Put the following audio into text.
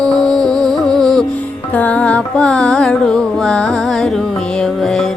కాపాడువారు ఎవరు?